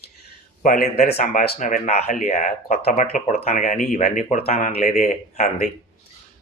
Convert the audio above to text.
వాళ్ళిద్దరి సంభాషణ విన్న అహల్య, కొత్త బట్టలు కుడతాను కానీ ఇవన్నీ కుడతానలేదే అంది.